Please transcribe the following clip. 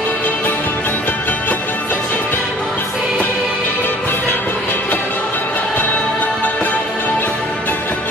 Ze všech nemocí uzdravuje tělo.